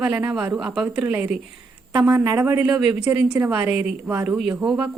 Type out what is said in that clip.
వలన వారు అపవిత్రులైరి. తమ నడవడిలో వ్యభిచరించిన వారైరి. వారు యెహోవా.